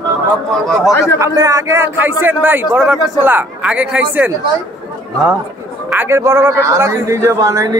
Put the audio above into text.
আপনি আগে খাইছেন ভাই বড় বাপের পোলা? আগে খাইছেন? হ্যাঁ, আগের বড় বাপের পোলা আমি নিজে বানাইনি।